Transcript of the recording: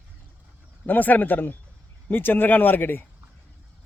नमस्कार मित्रांनो, मी चंद्रकांत वारगडे.